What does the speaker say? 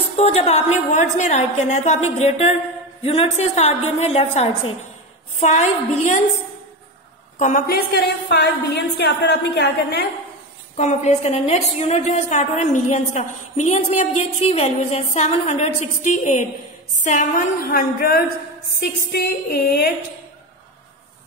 इसको जब आपने वर्ड्स में राइट करना है तो आपने ग्रेटर यूनिट से स्टार्ट करना है, लेफ्ट साइड से। 5 billions comma place करें, 5 बिलियंस के आफ्टर आपने क्या करना है, कॉमा प्लेस करना है। नेक्स्ट यूनिट जो है स्टार्ट हो रहा है मिलियंस का। मिलियंस में अब ये 3 वैल्यूज है, 768, 768।